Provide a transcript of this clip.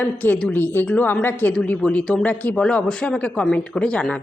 কেঁদুলি, এগুলো আমরা কেঁদুলি বলি, তোমরা কি বলো অবশ্যই আমাকে কমেন্ট করে জানাবে।